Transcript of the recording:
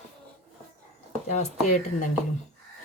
ജാസ്തിയായിട്ടുണ്ടെങ്കിലും.